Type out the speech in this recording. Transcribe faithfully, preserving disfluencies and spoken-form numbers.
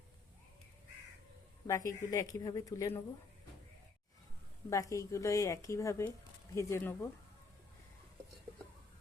বাকিগুলো একইভাবে তুলে নেব। বাকিগুলো একইভাবে ভেজে নেব।